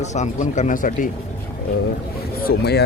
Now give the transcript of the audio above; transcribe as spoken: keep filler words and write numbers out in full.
सांत्वन करण्यासाठी अ, सोमय्या.